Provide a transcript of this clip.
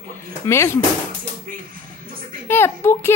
Mesmo? É, por que?